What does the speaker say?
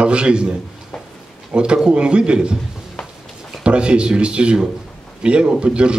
В жизни. Вот какую он выберет профессию или стезю, я его поддержу.